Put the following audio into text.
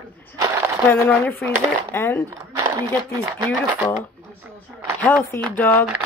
Depending on your freezer, and you get these beautiful, healthy dog